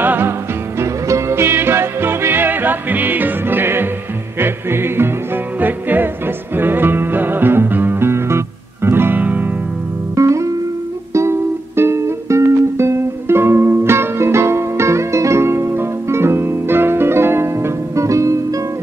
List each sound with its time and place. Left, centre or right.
0.0 s music: right
0.7 s music: right
10.1 s music: right